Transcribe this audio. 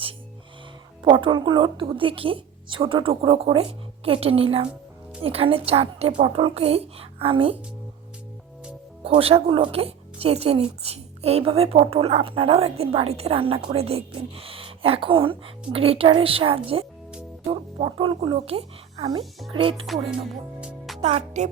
পটলগুলোর দুদিকই ছোট টুকরো করে কেটে নিলাম। এখানে চারটে পটলকেই আমি খোসাগুলোকে চেঁচে নিচ্ছি। এইভাবে পটল আপনারাও একদিন বাড়িতে রান্না করে দেখবেন। এখন গ্রেটারের সাহায্যে পটলগুলোকে আমি গ্রেট করে নেব। চারটে।